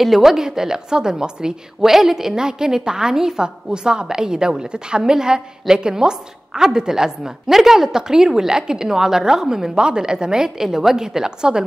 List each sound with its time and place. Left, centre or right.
0.0 s a woman's voice: centre
1.8 s a woman's voice: centre; by 11.6 s right